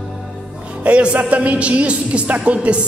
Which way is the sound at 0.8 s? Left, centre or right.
Right.